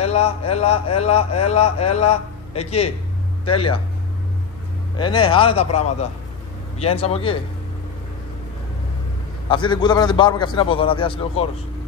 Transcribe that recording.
Έλα, έλα, έλα, έλα, έλα. Εκεί. Τέλεια. Ναι, άνετα πράγματα. Βγαίνεις από εκεί. Αυτή την κούτα πρέπει να την πάρουμε και αυτήν από εδώ, να αδειάσει λίγο χώρος.